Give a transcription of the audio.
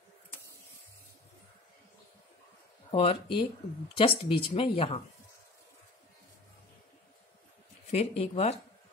और एक जस्ट बीच में यहाँ, फिर एक बार।